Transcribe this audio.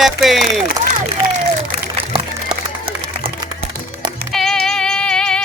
Clapping.